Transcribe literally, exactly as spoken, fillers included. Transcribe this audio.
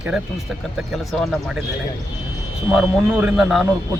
ಕೆರೆ ತುಂಬಿಸ್ತಕ್ಕಂಥ ಕೆಲಸವನ್ನು ಮಾಡಿದ್ದೇನೆ. ಸುಮಾರು ಮುನ್ನೂರಿಂದ ನಾನ್ನೂರು ಕೋಟಿ.